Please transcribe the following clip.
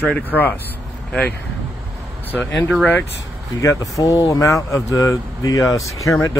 Straight across. Okay, so indirect, you got the full amount of the securement